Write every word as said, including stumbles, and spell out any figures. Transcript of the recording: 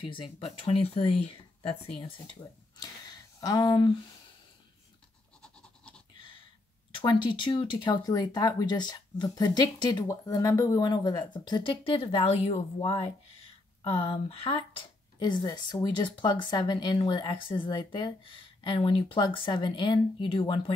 Confusing, but twenty-three, that's the answer to it. Um, twenty-two, to calculate that, we just, the predicted, remember we went over that, the predicted value of y um, hat is this. So we just plug seven in where x is right there. And when you plug seven in, you do one point.